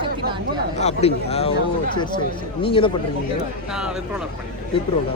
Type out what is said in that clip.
அப்படிங்களா? ஓ, சரி சரி சரி. நீங்கள் என்ன பண்ணுறீங்க? நான் விப்ரோல பண்ணிட்டேன். விப்ரோல.